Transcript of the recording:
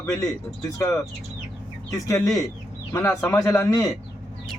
తీసుకెళ్ళి మన సమస్యలన్నీ.